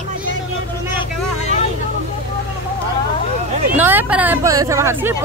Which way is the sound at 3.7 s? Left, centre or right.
Centre.